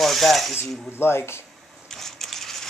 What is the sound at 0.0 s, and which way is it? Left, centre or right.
Speech, centre.